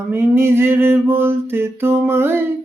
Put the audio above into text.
আমি নিজের বলতে তোমায়।